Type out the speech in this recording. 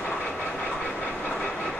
(no speech)